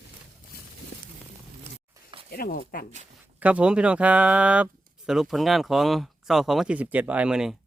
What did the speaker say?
จะได้งอกตั้ง ครับผมพี่น้องครับ สรุปผลงานของเสาร์ของวันที่17บ่ายมื้อนี้